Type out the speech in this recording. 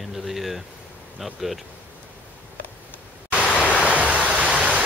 End of the year. Not good.